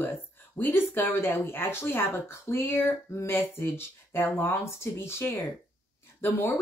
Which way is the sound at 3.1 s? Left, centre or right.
Left.